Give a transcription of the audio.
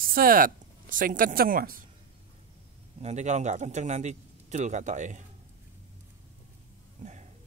Set, sing kenceng, Mas. Nanti kalau nggak kenceng nanti cul kata. Nah.